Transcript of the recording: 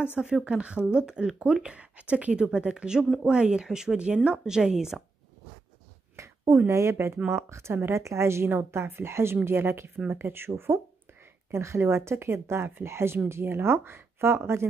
صافي وكنخلط الكل حتى كيذوب هذاك الجبن، وها هي الحشوه ديالنا جاهزة. وهنايا بعد ما اختمرات العجينة وضاعف الحجم ديالها كيف ما كتشوفوا، كنخليوها حتى كيتضاعف الحجم ديالها. فغادي.